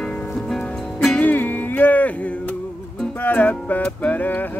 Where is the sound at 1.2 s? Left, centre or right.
Left.